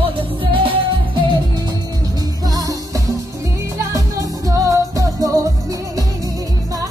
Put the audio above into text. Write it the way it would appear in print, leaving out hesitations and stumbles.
De ser igual. Mira los ojos.